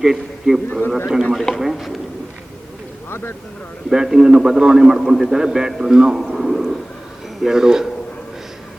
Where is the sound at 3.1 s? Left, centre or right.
Left.